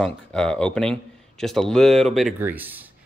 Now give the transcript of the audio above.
Opening, just a little bit of grease.